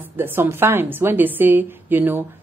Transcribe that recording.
Sometimes when they say, you know,